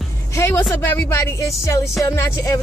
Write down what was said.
Hey, what's up, everybody? It's Shelly Shell, not your